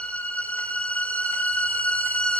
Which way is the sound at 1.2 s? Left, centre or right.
Left.